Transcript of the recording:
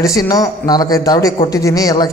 Medicine 4-5 ದಾವಡಿ ಕೊಟ್ಟಿದ್ದೀನಿ ಎಲ್ಲ.